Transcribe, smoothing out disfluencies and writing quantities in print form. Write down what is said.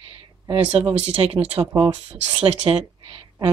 So I've obviously taken the top off, slit it, and